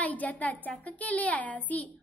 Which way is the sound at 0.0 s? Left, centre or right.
Left.